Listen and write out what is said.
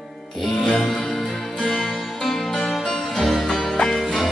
Quem ama.